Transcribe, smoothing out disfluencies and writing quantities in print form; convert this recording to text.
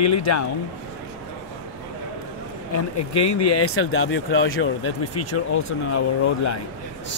Really down. And again the SLW closure that we feature also on our road line.